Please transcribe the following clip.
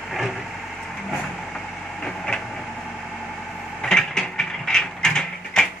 (no speech)